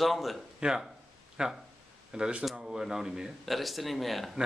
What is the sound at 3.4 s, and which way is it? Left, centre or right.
Speech, centre.